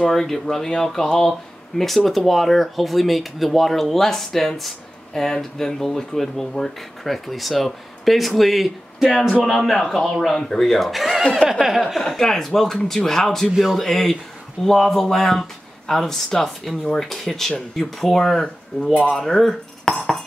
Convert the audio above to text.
Get rubbing alcohol, mix it with the water, hopefully make the water less dense, and then the liquid will work correctly. So basically, Dan's going on an alcohol run. Here we go. Guys, welcome to how to build a lava lamp out of stuff in your kitchen. You pour water.